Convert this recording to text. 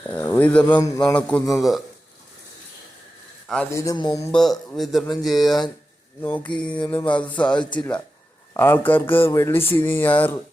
വിതരണം നടക്കുന്നത്. അതിനു മുമ്പ് വിതരണം ചെയ്യാൻ നോക്കിയെങ്കിലും അത് സാധിച്ചില്ല. ആൾക്കാർക്ക് വെള്ളി, ശനി, ഞായർ.